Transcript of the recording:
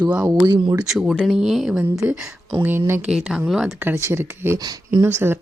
துவா ஓதி முடித்த உடனேயே வந்து அவங்க என்ன கேட்டாங்களோ அது கிடச்சிருக்கு. இன்னும் சில.